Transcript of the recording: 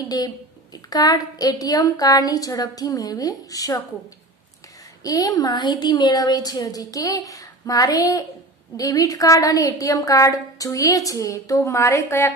Debit card, ATM કાર્ડની ઝડપથી મેળવી શકું. એ માહિતી મેળવે છે હજી કે મારે ડેબિટ કાર્ડ અને એટીએમ કાર્ડ જોઈએ છે તો મારે કયા